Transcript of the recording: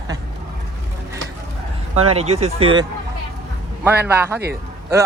มันไม่ได้อยู่ซื่อๆมันแม่นว่าเขาสิเออ